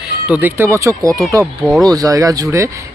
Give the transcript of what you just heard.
তো দেখতে পাচ্ছ কতটা বড় জায়গা জুড়ে।